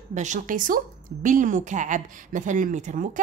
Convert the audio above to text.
باش نقيسو بالمكعب، مثلا متر مكعب.